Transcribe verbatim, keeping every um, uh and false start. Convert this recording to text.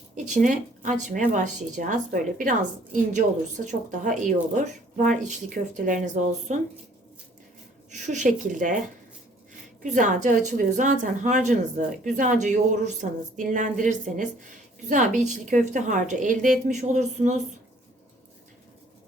İçini açmaya başlayacağız. Böyle biraz ince olursa çok daha iyi olur. Var içli köfteleriniz olsun. Şu şekilde güzelce açılıyor. Zaten harcınızı güzelce yoğurursanız, dinlendirirseniz güzel bir içli köfte harcı elde etmiş olursunuz.